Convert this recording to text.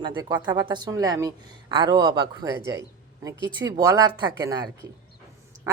ওনাদের কথাবার্তা শুনলে আমি আরও অবাক হয়ে যাই, মানে কিছুই বলার থাকে না আর কি।